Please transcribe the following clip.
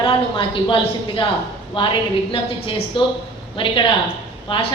మాకు ఇవ్వాల్సిందిగా వారిని విజ్ఞప్తి చేస్తూ, మరి ఇక్కడ భాష.